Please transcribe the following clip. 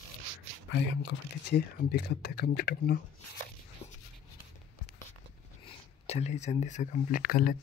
भाई हमको भी दीजिए, हम भी करते हैं कंप्लीट अपना। चलिए जल्दी से कंप्लीट कर लेते।